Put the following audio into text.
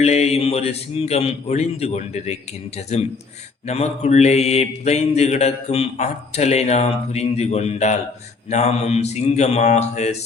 உள்ளேயும் ஒரு சிங்கம் ஒளிந்து கொண்டிருக்கின்றது. நமக்குள்ளேயே புதைந்து கிடக்கும் ஆற்றலை நாம் புரிந்து கொண்டால் நாமும் சிங்கமாக.